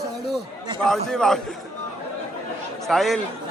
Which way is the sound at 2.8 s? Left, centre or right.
Centre.